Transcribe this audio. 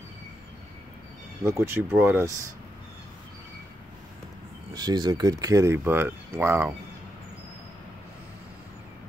Look what she brought us. She's a good kitty, but wow.